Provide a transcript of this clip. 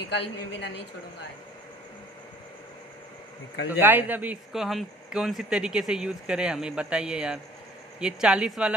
निकालने बिना नहीं छोड़ूंगा आज। तो निकल जाएगा। गाइस अभी इसको हम कौन सी तरीके से यूज़ करें हमें बताइए यार। ये 40 वाला।